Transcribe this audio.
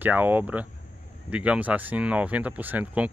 Que a obra, digamos assim, 90% concluída.